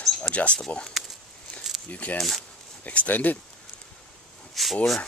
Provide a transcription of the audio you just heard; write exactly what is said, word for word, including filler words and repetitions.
Adjustable. You can extend it or